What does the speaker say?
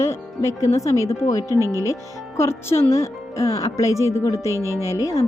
വെക്കുന്ന സമയത്ത് പോയിട്ടുണ്ടെങ്കിൽ കുറച്ചൊന്ന് അപ്ലൈ ചെയ്ത് കൊടുത്തു കഴിഞ്ഞാൽ.